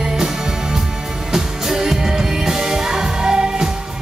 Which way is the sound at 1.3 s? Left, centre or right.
Centre.